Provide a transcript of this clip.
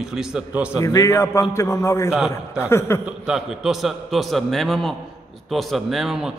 Lista, to sad nemamo. I vi i ja pamtimo mnoge izbore. Tako je, to sad nemamo.